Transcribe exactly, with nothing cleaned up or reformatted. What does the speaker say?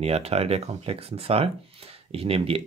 Teil der komplexen Zahl. Ich nehme die